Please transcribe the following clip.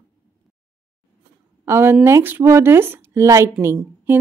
Our next word is lightning.